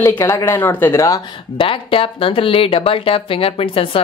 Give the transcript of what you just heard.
ಇಲ್ಲಿ ಕೆಳಗಡೆ ನೋಡ್ತಾ ಇದ್ದೀರಾ ಬ್ಯಾಕ್ ಟ್ಯಾಪ್, ನಂತರ ಇಲ್ಲಿ double tap finger print sensor.